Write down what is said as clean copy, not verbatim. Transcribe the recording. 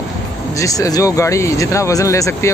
जो गाड़ी जितना वज़न ले सकती है।